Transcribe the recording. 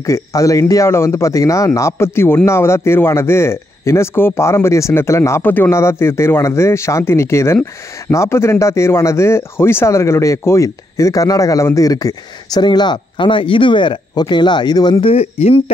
இருக்குது. அதில் இந்தியாவில் வந்து பார்த்திங்கன்னா 41வதாக தேர்வானது யுனெஸ்கோ பாரம்பரிய சின்னத்தில் 41வதாக தேர்வானது சாந்தி நிகேதன். 42ஆக தேர்வானது ஹொய்சாளர்களுடைய கோயில், இது கர்நாடகாவில் வந்து இருக்குது. சரிங்களா? ஆனால் இது வேறு. ஓகேங்களா? இது வந்து.